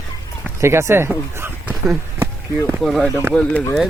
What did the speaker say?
ঠিক আছে? কি করবো এটা বললে যে।